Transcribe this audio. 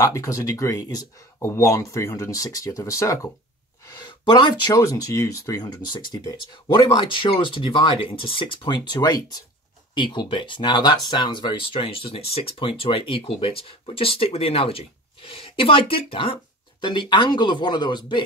Because a degree is a 1/360th of a circle. But I've chosen to use 360 bits. What if I chose to divide it into 6.28 equal bits? Now that sounds very strange, doesn't it? 6.28 equal bits, but just stick with the analogy. If I did that, then the angle of one of those bits